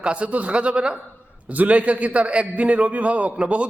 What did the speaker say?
কাছে তো থাকা যাবে না। জুলাইখা কি তার একদিনের অভিভাবক না বহু?